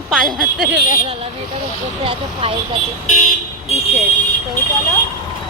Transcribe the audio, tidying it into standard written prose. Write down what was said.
Parlour থেকে বেরালাম, এটা বসে আছে পায়ের কাছে কিসের। তো চলো।